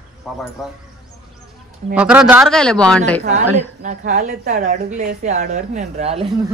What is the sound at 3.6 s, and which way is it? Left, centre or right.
A woman's voice, right.